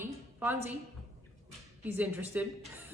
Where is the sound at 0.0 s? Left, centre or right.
Centre.